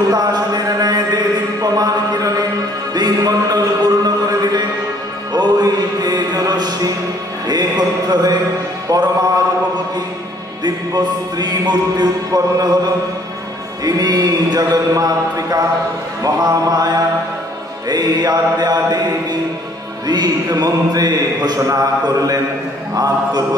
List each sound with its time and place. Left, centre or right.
0.1 s a sound: right
2.9 s music: right
7.4 s a sound: right
8.8 s music: right
10.6 s speech: right
13.8 s speech: right
20.1 s speech: right